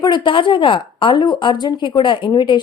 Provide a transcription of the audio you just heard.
ఇప్పుడు తాజాగా అల్లు అర్జున్ కి కూడా ఇన్విటేషన్.